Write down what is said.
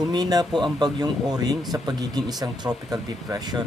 Humina po ang bagyong Auring sa pagiging isang tropical depression.